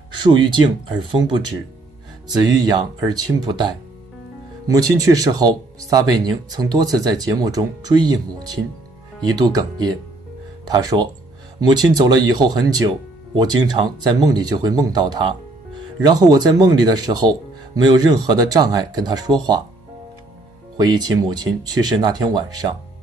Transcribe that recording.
树欲静而风不止，子欲养而亲不待。母亲去世后，撒贝宁曾多次在节目中追忆母亲，一度哽咽。他说：“母亲走了以后很久，我经常在梦里就会梦到她，然后我在梦里的时候没有任何的障碍跟她说话。”回忆起母亲去世那天晚上。